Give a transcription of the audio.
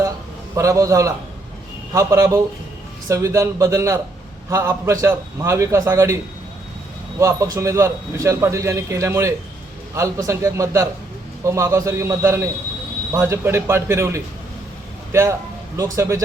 पराभव झाला. हा पराभव संविधान बदलणार हा अपप्रचार महाविकास आघाडी व अपक्ष उमेदवार विशाल पाटील यांनी केल्यामुळे अल्पसंख्याक मतदार व मागासवर्गीय मतदारांनी भाजपकडे पाठ फिरवली. त्या लोकसभेच्या.